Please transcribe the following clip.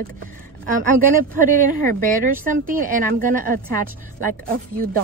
I'm gonna put it in her bed or something, and I'm gonna attach like a few.